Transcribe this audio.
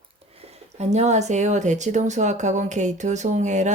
안녕하세요. 대치동 수학학원 K2 송혜란.